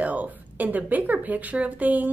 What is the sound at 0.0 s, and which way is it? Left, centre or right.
A woman's voice, right.